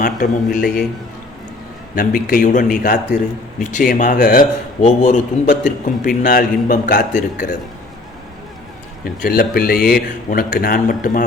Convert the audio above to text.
மாற்றமும் இல்லையே. நம்பிக்கையுடன் நீ காத்திரு. நிச்சயமாக ஒவ்வொரு துன்பத்திற்கும் பின்னால் இன்பம் காத்திருக்கிறது. என் செல்லப்பிள்ளையே, உனக்கு நான் மட்டுமா?